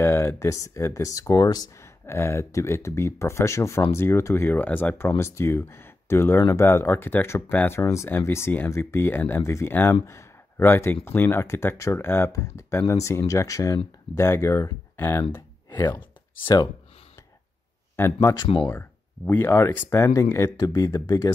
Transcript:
This course to be professional from zero to hero, as I promised you, to learn about architecture patterns, MVC, MVP, and MVVM, writing clean architecture app, dependency injection, Dagger, and Hilt. So, and much more. We are expanding it to be the biggest.